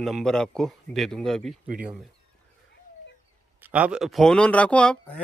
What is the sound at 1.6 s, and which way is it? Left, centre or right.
Speech, right.